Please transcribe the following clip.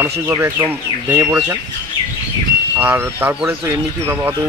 মানসিকভাবে একদম ভেঙে পড়েছেন। আর তারপরে তো এমনিতেই বাবা অত।